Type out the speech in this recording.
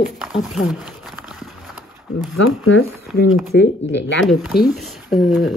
Hop là. 29 l'unité, il est là le prix.